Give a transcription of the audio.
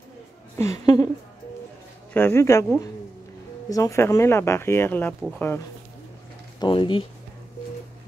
Tu as vu, Gagou? Ils ont fermé la barrière là pour ton lit.